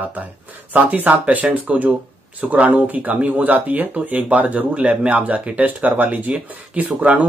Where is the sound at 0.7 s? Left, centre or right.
Right.